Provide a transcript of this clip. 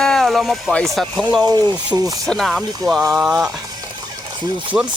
เรามาปล่อยสัตว์ของเราสู่สนามดีกว่า สู่สวน